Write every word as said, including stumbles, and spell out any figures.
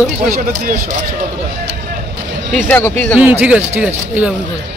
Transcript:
পয়সাটা দিয়ে এসো, আটশো কত টাকা। পিস দেখো, পিস দেখো। হুম, ঠিক আছে ঠিক আছে, এইভাবে করে।